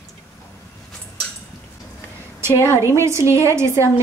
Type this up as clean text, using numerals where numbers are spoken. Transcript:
6 हरी मिर्च ली है जिसे हमने